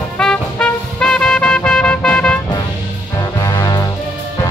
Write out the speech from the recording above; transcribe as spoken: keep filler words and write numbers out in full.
(no speech)